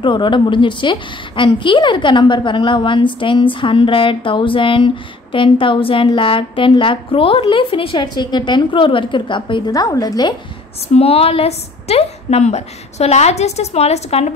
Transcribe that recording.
க்ரோரோட முடிஞ்சிருச்சு. அண்ட் கீழே இருக்க நம்பர் பாருங்களா, ones, tens, hundred, thousand, 10,000, lakh, 10 lakh, க்ரோர்லேயே finish ஆயிடுச்சு. இங்கே 10 க்ரோர் வரைக்கும் இருக்குது. அப்போ இதுதான் உள்ளதுலே smallest number. So largest smallest.